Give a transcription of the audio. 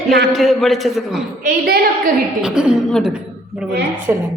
Light വെളിച്ചത്തേക്ക് വാ. എഴുതാനൊക്കെ കിട്ടി. ഇങ്ങോട്ട്, ഇവിടെ വെളിച്ചല്ല.